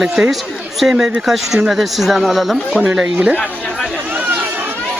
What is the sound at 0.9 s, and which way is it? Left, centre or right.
Speech, centre.